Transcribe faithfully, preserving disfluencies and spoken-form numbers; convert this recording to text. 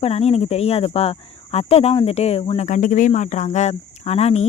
எனக்கு தெரியாதுப்பா. அத்தை தான் வந்துட்டு உன்னை கண்டுக்கவே மாட்றாங்க. ஆனால் நீ.